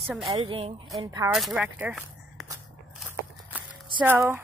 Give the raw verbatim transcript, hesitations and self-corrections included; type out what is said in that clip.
Some editing in PowerDirector. So.